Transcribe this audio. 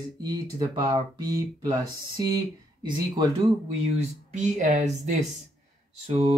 E to the power p plus c is equal to, we use p as this. So